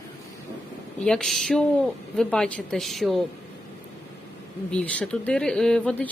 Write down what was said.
Якщо ви бачите, що більше туди водички,